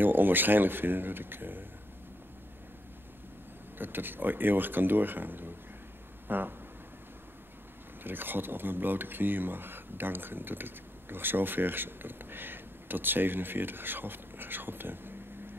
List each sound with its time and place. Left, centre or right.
0.0 s speech: right
3.7 s speech: right
8.0 s speech: right